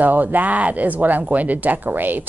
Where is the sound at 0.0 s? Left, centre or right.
Right.